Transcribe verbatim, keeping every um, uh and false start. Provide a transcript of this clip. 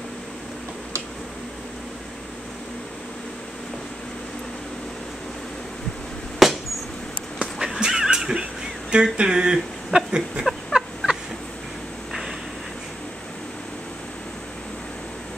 Do-do-do.